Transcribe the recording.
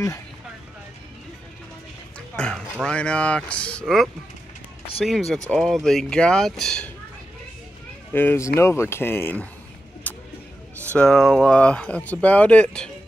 Rhinox. Oh, seems that's all they got is Novocaine. So that's about it.